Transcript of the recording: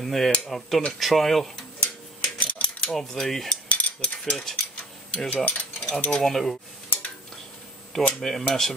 In there, I've done a trial of the fit because I don't want to make a mess of